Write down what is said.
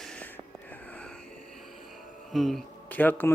계약금은.